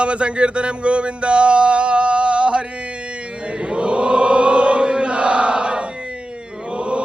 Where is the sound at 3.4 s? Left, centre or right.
Right.